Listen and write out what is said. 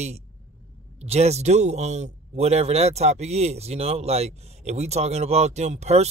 just do on whatever that topic is, you know? Like, if we talking about them